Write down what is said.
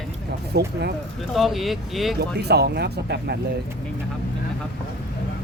กับฟลุกนะครับ คืนตรงอีกอีก ยกที่2นะครับ strap match เลย นิ่งนะครับนิ่งนะครับ